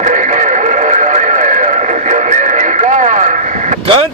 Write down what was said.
Take care. We'll hold on you later. Your nephew gone. Gun.